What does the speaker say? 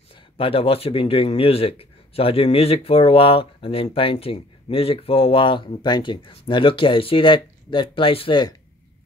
But I've also been doing music. So I do music for a while and then painting. Music for a while and painting. Now look here, you see that place there?